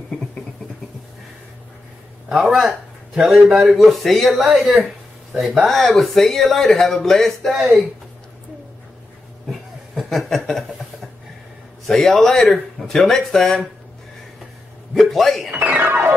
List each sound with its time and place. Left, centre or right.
2.2 s speech: centre
9.5 s a sound: centre
11.9 s speech: centre
15.0 s speech: centre
15.8 s music: right